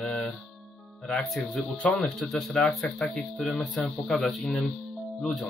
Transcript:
Reakcjach wyuczonych, czy też reakcjach takich, które my chcemy pokazać innym ludziom.